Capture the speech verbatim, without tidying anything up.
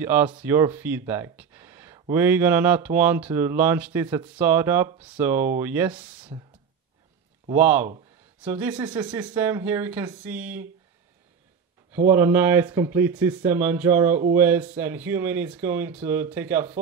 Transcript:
Us your feedback. We're gonna not want to launch this at startup, so yes. Wow. So this is the system. Here you can see what a nice complete system, Manjaro O S, and Human is going to take a